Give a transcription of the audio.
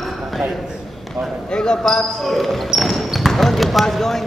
There you go, Pops. Told you, Pops, going.